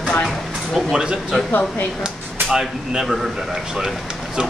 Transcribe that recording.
What is it? Sorry. Yupo paper. I've never heard that actually. So.